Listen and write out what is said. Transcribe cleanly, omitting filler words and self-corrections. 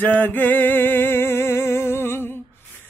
জাগে।